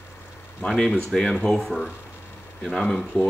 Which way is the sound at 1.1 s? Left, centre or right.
Centre.